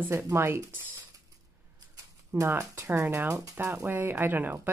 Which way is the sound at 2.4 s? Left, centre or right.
Right.